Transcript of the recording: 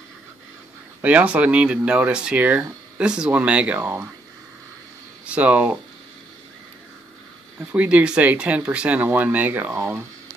But you also need to notice here, this is 1 megaohm. So if we do say 10% of 1 megaohm,